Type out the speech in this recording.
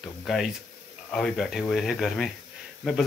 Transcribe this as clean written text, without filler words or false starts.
तो गाइस अभी बैठे हुए थे घर में, मैं।